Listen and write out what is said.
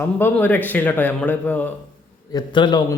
സംഭവം ഒരു രക്ഷയില്ല കേട്ടോ. നമ്മളിപ്പോൾ എത്ര ലോങ്.